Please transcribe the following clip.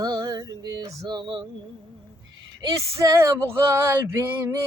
Bir zaman. İste bu kalbimi.